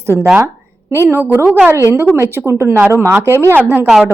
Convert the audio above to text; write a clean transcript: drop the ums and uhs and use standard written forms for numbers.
నిన్ను గురువుగారు ఎందుకు మెచ్చుకుంటున్నారో మాకేమీ అర్థం కావటం.